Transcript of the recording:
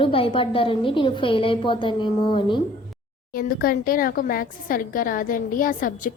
భయపడ్డారండి, నేను ఫెయిల్ అయిపోతానేమో అని. ఎందుకంటే నాకు మ్యాథ్స్ సరిగ్గా రాదండి. ఆ సబ్జెక్ట్.